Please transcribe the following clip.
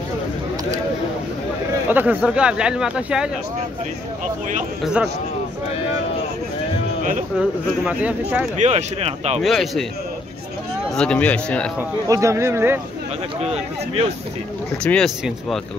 هذاك الزرقاء عبد العلي ما عطاه شي حاجة؟ أخويا الزرق. الزرق ما عطية في شي حاجة؟ 120 عطاو. 120 الزرق 120 اخوان. والقملي مليح؟ هذاك 360. 360 تبارك الله.